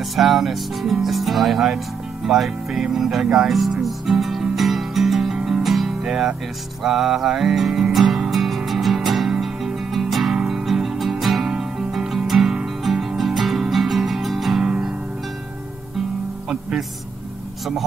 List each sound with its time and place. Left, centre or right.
0.1 s music: centre
2.2 s speech: centre
3.8 s music: centre
6.8 s speech: centre
8.0 s music: centre
8.3 s music: centre
10.3 s music: centre
10.6 s music: centre